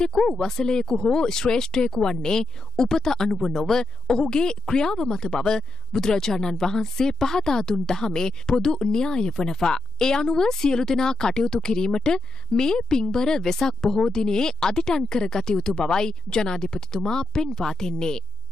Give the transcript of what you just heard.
වසලයෙකු හෝ ශ්‍රේෂ්ඨයෙකු වන්නේ උපත අනුව නොව ඔහුගේ ක්‍රියාව මත බව බුදුරජාණන් වහන්සේ පහදා දුන් දහමේ පොදු න්‍යාය වනවා. ඒ අනුව සියලු දෙනා කටයුතු කිරීමට මේ පින්බර වෙසක් පොහෝ දිනයේ අදිටන් කරගත යුතු බවයි ජනාධිපතිතුමා පෙන්වා දෙන්නේ.